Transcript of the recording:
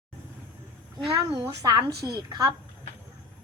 เนื้อหมู3 ขีดครับ